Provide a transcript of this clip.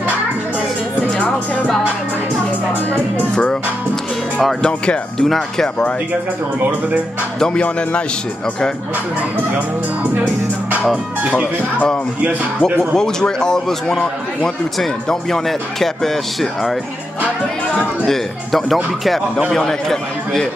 I don't care about all that money shit. For real? All right, don't cap. Do not cap, all right? You guys got the remote over there? Don't be on that nice shit, okay? What's your name? Y'all know? No, you did not. Hold up. What would you rate all of us 1 through 10? Don't be on that cap ass shit, all right? Yeah. Don't be capping. Don't be on that cap. Yeah.